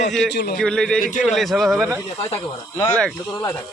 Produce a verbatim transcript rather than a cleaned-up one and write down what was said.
কি বললে এটা? কি বললে সাদা সাদাটা?